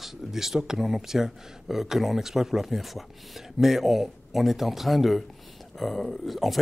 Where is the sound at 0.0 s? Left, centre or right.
Centre.